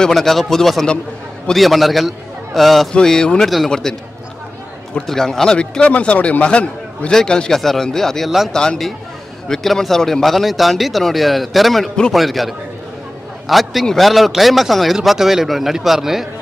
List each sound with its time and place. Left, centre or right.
0.0 s a man's voice: centre
2.9 s speech: centre
5.0 s speech: centre
5.6 s a man's voice: left; by 8.3 s centre
9.5 s speech: centre